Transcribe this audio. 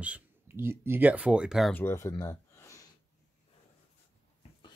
You get £40 worth in there.